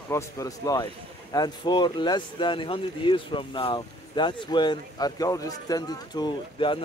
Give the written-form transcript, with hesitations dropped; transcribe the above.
Prosperous life. And for less than 100 years from now, that's when archaeologists tended to the